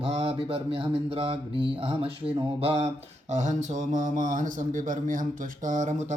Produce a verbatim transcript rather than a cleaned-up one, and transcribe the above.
बिभर्म्यहमिन्द्राग्नी अहमश्विनोभा अहं सोममाहनसं बिभर्म्यहं त्वष्टारमुत।